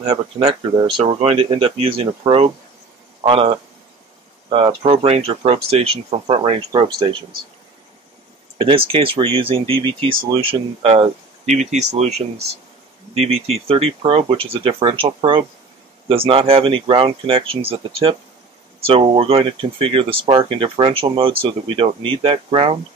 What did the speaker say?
Have a connector there, so we're going to end up using a probe on a probe range or probe station from Front Range Probe Stations. In this case, we're using DVT Solutions DVT30 probe, which is a differential probe. Does not have any ground connections at the tip, so we're going to configure the spark in differential mode so that we don't need that ground.